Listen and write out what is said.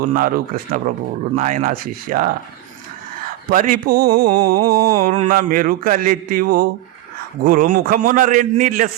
ఉన్నారు కృష్ణ ప్రభువులు. నాయనా శిష్య, పరిపూర్ణ మెరుకలెట్టివో గురుముఖమున రెన్ని.